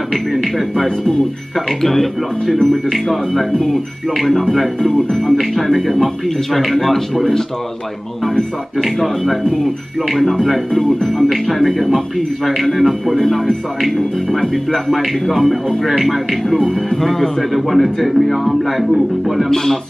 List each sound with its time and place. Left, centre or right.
0.1 s speech: centre
8.8 s speech: centre
10.7 s speech: centre